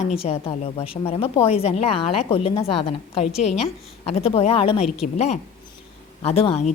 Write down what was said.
വാങ്ങിച്ചേർത്താലോ. വിഷം പറയുമ്പോൾ പോയിസൺ അല്ലേ, ആളെ കൊല്ലുന്ന സാധനം. കഴിച്ചു കഴിഞ്ഞാൽ അകത്ത് പോയാൽ ആൾ മരിക്കും അല്ലേ. അത് വാങ്ങി.